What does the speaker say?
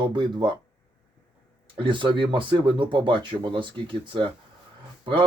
Обидва лісові масиви. Ну, побачимо, наскільки це.